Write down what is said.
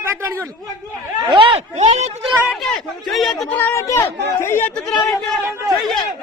పెట్టడానికి. చెయ్యి ఎత్తుతున్నావేంటి? చెయ్యి ఎత్తుతున్నావేంటి? చెయ్యి.